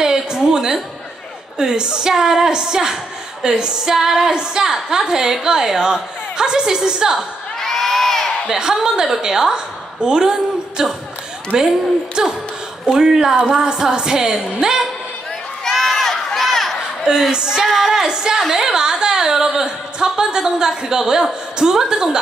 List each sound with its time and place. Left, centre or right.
0.0 s a sound: right
1.6 s a woman's voice: right
3.9 s speech: centre
4.3 s a woman's voice: right
7.5 s crowd: centre
8.5 s a woman's voice: centre
15.6 s crowd: centre
17.3 s a woman's voice: right
17.6 s speech: centre
18.0 s a woman's voice: right